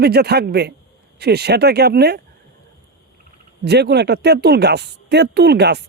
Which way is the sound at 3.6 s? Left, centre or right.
Right.